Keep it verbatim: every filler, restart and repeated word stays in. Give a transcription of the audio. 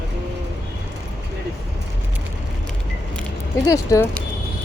ಇದೆಷ್ಟು?